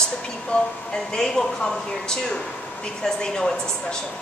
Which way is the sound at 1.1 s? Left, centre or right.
Centre.